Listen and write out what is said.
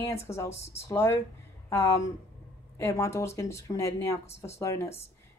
Hands because I was slow. And my daughter's getting discriminated now because of her slowness.